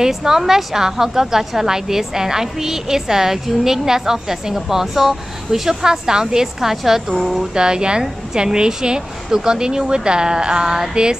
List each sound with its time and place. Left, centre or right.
0.0 s a woman's voice: centre
7.3 s a woman's voice: centre